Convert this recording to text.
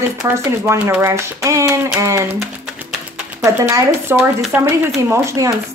This person is wanting to rush in, but the Knight of Swords is somebody who's emotionally